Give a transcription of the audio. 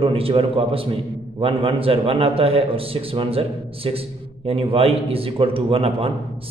नीचे वालों को आपस में 1 1 ज़र 1 आता है और 6 1 ज़र 6, यानी y is equal to 1 upon।